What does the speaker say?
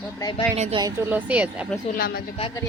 તો આપણે બાયણે જો અહીં ચૂલો છે જ, આપણે ચૂલામાં જો કાંકરિયા.